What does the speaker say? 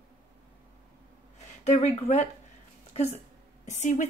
They regret, because see, with